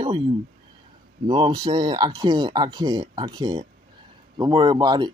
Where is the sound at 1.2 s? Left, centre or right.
Centre.